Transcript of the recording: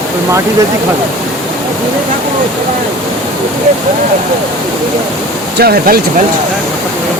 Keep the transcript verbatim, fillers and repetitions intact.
ওই মাটি বেশি খাবে। চল পালিয়েছে পালিয়েছে।